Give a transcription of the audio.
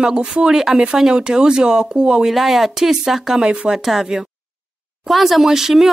Magufuli amefanya uteuzi wa wakuu wa wilaya 9 kama ifuatavyo. Kwanza, Mheshimiwa.